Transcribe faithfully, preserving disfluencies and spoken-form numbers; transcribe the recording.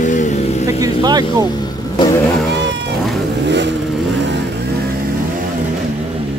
Picking his bike up.